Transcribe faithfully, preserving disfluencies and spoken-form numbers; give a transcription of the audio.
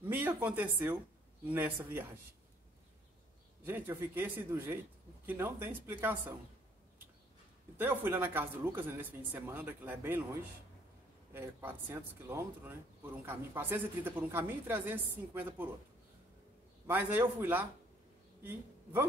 Me aconteceu nessa viagem. Gente, eu fiquei assim do jeito que não tem explicação. Então eu fui lá na casa do Lucas, né, nesse fim de semana, que lá é bem longe, é quatrocentos quilômetros, né, por um caminho, quatrocentos e trinta por um caminho e trezentos e cinquenta por outro. Mas aí eu fui lá e vamos